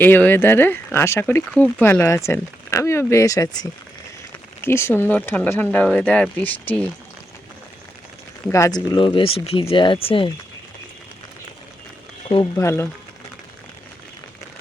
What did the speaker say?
এই ওয়েদারে আশা করি খুব ভালো আছেন। আমিও বেশ আছি। কি সুন্দর ঠান্ডা ঠান্ডা ওয়েদার, বৃষ্টি, গাছগুলো বেশ ভিজে আছে, খুব ভালো।